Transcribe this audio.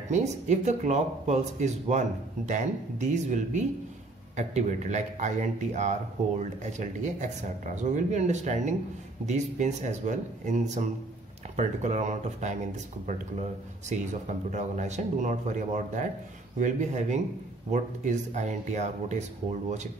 Means if the clock pulse is 1, then these will be activated, like INTR, hold, HLDA, etc. So we'll be understanding these pins as well in some particular amount of time in this particular series of computer organization. Do not worry about that. We'll be having what is INTR, what is hold, what